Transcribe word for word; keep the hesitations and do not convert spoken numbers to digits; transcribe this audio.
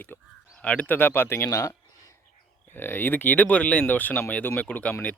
அடுத்ததாக பார்த்தீங்கன்னா இதுக்கு இடுபொருளில் இந்த வருஷம் நம்ம எதுவுமே கொடுக்காம நிறுத்தி.